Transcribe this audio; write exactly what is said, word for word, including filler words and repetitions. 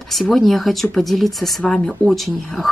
Сегодня я хочу поделиться с вами очень